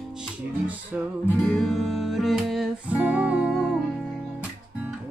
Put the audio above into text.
She's so beautiful.